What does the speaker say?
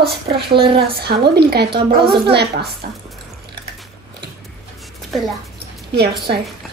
В прошлый раз голубенькая, то была зубная паста. Бля. Не, стой.